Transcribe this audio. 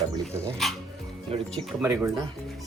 ಬೆಳೀತದೆ ನೋಡಿ. ಚಿಕ್ಕ ಮರಿಗಳನ್ನ.